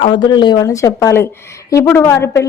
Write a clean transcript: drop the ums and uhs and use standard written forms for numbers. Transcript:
అవధులు లేవని చెప్పాలి. ఇప్పుడు వారి పెళ్లి.